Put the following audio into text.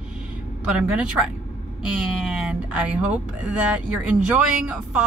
But I'm gonna try. And I hope that you're enjoying.